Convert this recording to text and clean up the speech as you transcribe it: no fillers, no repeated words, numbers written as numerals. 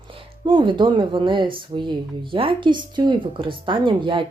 Ну, відомі вони своєю якістю і використанням.